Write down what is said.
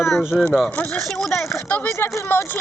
Drużyna. Może się uda jakoś. Kto wygra, ten ma.